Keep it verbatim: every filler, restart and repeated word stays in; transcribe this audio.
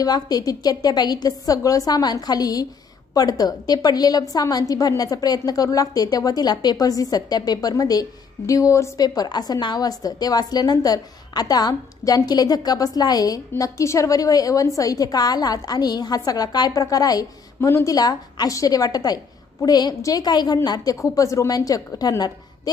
वागते तितक्यात त्या बॅगीतलं सगळं सामान खाली पडतं. ते पडलेलं सामान ती भरण्याचा प्रयत्न करू लागते तेव्हा तिला पेपर्स दिसतात. त्या पेपरमध्ये डिवोर्स पेपर असं नाव असतं. ते वाचल्यानंतर आता जानकीला धक्का बसला आहे. नक्की शर्वरी वंश इथे का आलात आणि हा सगळा काय प्रकार आहे म्हणून तिला आश्चर्य वाटत आहे. पुढे जे काही घडणार ते खूपच रोमांचक ठरणार. ते.